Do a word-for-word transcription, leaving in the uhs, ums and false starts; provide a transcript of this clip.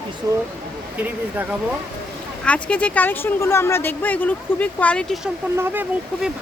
কিছু three piece দেখাবো। আজকে যে কালেকশনগুলো আমরা দেখব, এগুলো খুবই কোয়ালিটি সম্পন্ন হবে এবং খুবই।